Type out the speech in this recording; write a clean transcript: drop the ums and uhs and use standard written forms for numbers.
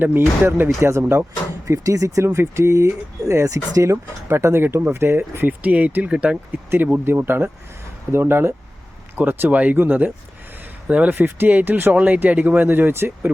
മീറ്ററിന്റെ വ്യത്യാസമുണ്ടാവും. 56-ലും 60-ലും പെട്ടെന്ന് കിട്ടും. പക്ഷേ 58-ൽ കിട്ടാൻ ഇത്തിരി ബുദ്ധിമുട്ടാണ്. അതുകൊണ്ടാണ് കുറച്ച് വൈകുന്നത്. അതേപോലെ 58-ൽ ഷോൾ നൈറ്റി അടിക്കുമോ എന്ന് ചോദിച്ച് ഒരു